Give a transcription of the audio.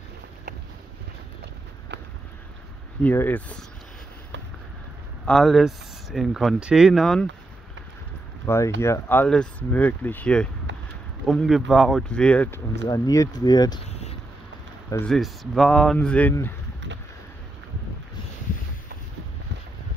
Hier ist alles in Containern, weil hier alles Mögliche umgebaut wird und saniert wird. Das ist Wahnsinn.